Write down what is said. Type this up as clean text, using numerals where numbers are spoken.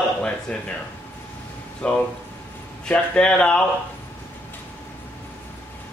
That's in there. So check that out.